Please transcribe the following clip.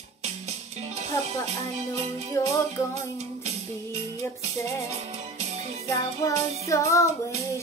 Papa, I know you're going to be upset, 'cause I was always